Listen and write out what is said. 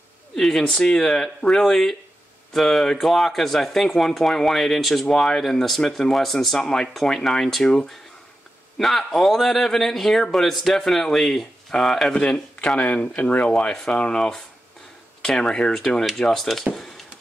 You can see that really the Glock is, I think, 1.18 inches wide and the Smith & Wesson something like 0.92. Not all that evident here, but it's definitely evident kind of in real life. I don't know if the camera here is doing it justice.